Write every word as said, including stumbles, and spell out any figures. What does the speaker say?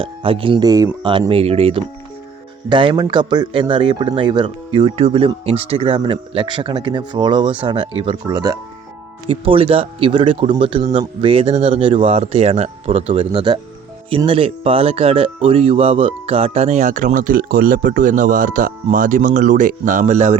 അഖിലിന്റെയും ആൻമേരിയുടേതും. Diamond couple എന്നറിയപ്പെടുന്ന ഇവർ യൂട്യൂബിലും ഇൻസ്റ്റഗ്രാമിലും ലക്ഷക്കണക്കിന് ഫോളോവേഴ്സാണ് ഇവർക്കുള്ളത്. ഇപ്പോൾ ഇതാ ഇവരുടെ കുടുംബത്തിൽ നിന്നും വേദന നിറഞ്ഞൊരു വാർത്തയാണ് പുറത്തു വരുന്നത്. ഇന്നലെ പാലക്കാട് ഒരു യുവാവ് കാട്ടാനയാക്രമണത്തിൽ കൊല്ലപ്പെട്ടു എന്ന വാർത്ത മാധ്യമങ്ങളിലൂടെ നാം എല്ലാവരും.